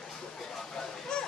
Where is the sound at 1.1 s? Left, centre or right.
Left.